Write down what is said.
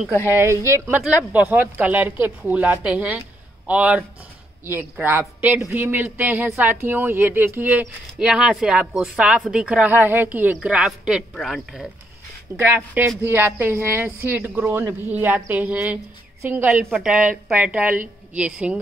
है, ये मतलब बहुत कलर के फूल आते हैं। और ये ग्राफ्टेड भी मिलते हैं साथियों। ये देखिए, यहाँ से आपको साफ दिख रहा है कि ये ग्राफ्टेड प्लांट है। ग्राफ्टेड भी आते हैं, सीड ग्रोन भी आते हैं, सिंगल पेटल, ये सिंगल।